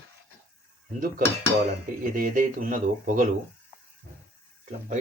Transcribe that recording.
ఎందుకు కలుపుకోవాలంటే ఇది ఏదైతే ఉన్నదో పొగలు ఇట్లా.